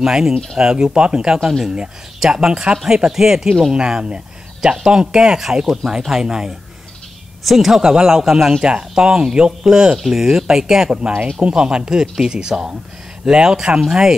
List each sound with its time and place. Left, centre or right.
0.0 s speech: centre
3.1 s speech: centre
7.8 s speech: centre